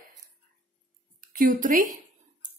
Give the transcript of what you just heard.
Q3.